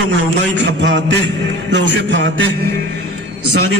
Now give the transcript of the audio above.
Lo ngaithla pha te, lo hre pha te, zanin.